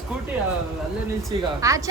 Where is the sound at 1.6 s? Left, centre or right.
Centre.